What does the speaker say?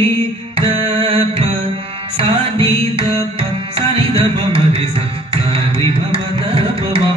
The pa sa ni the pa sa ni the pa ma ri sa sa ri ma pa the pa ma.